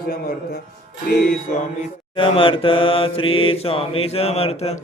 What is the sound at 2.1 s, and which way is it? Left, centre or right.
Mantra, left.